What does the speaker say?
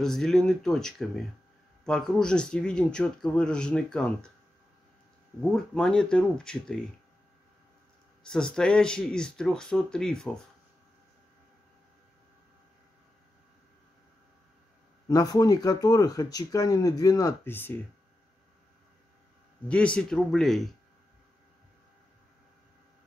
Разделены точками. По окружности виден четко выраженный кант. Гурт монеты рубчатый, состоящий из 300 рифов, на фоне которых отчеканены две надписи. 10 рублей.